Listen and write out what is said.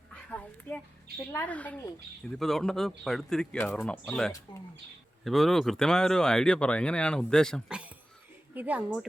Idea പിള്ളേരുണ്ടെങ്കിൽ. ഇതിപ്പോൾ അതുകൊണ്ട് അത് പഴുത്തിരിക്കുക ഒരെണ്ണം അല്ലേ? ഇപ്പോൾ ഒരു കൃത്യമായൊരു ഐഡിയ പറ, എങ്ങനെയാണ് ഉദ്ദേശം? ഇത് അങ്ങോട്ട്.